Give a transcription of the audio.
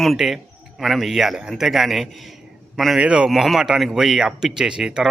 ఉంటే మనం ఇయ్యాలి, అంతేగాని మనం ఏదో మొహమాటానికి పోయి అప్పు ఇచ్చేసి తర్వాత.